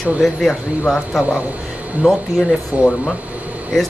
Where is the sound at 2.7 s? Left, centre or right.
Right.